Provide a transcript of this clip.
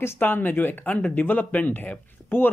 पाकिस्तान में जो एक अंडर डेवलपमेंट है, पुअर।